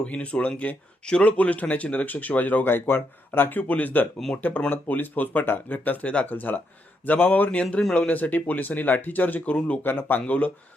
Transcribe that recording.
Rohini Solanke, Shirol police ठाण्याचे निरीक्षक शिवाजीराव गायकवाड, राखीव पोलीस दल व मोठ्या प्रमाणात पोलीस फौजफाटा घटनास्थळी दाखल झाला. जमावावर नियंत्रण मिळवण्यासाठी पोलिसांनी लाठीचार्ज करून लोकांना पांगवलं.